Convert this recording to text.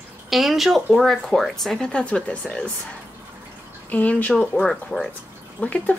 Angel Aura Quartz. I bet that's what this is. Angel Aura Quartz. Look at the